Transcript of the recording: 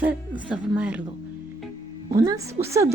Завмерло. У нас у саду.